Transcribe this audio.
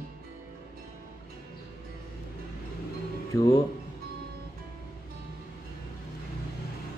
Chúa.